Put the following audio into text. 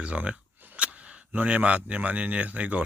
No nie ma, nie jest najgorszy.